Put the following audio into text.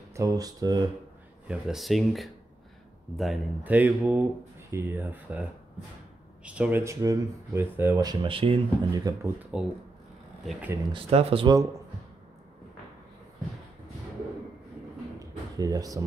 Toaster, you have the sink, dining table, here you have a storage room with a washing machine, and you can put all the cleaning stuff as well. Here you have some